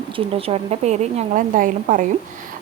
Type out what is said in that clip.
ജിൻഡോ ചേട്ടന്റെ പേര് ഞങ്ങളെന്തായാലും പറയും.